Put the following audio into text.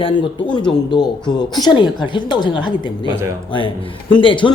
대한 것도 어느 정도 그 쿠션의 역할을 해준다고 생각을 하기 때문에. 맞아요. 예. 근데 저는.